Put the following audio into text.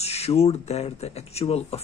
Showed that the actual.